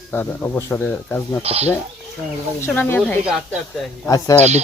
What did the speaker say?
তার অবসরে কাজ না থাকলে? সোনা মিয়া ভাই। আচ্ছা।